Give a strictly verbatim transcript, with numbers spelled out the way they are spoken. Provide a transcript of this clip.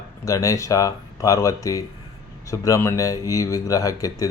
ಗಣೇಶ, ಪಾರ್ವತಿ, ಸುಬ್ರಹ್ಮಣ್ಯ ಈ ವಿಗ್ರಹ ಕೆತ್ತಿದ್ದಾರೆ.